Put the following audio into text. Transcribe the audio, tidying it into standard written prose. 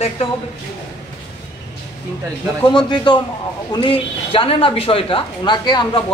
দেখতে হবে। মুখ্যমন্ত্রী তো উনি জানে না বিষয়টা, ওনাকে আমরা।